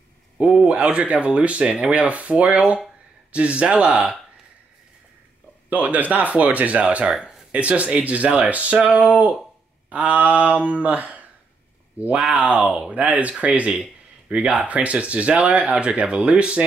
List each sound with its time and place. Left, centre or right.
0.4 s a sound: right
0.9 s speech: right
5.7 s speech: right
7.1 s speech: centre
7.5 s speech: right
12.2 s speech: centre
12.4 s speech: right